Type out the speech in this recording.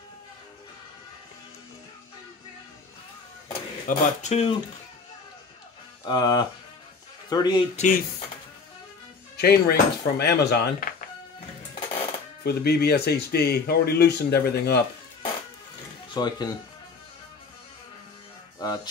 I bought two 38 teeth chain rings from Amazon for the BBSHD. Already loosened everything up so I can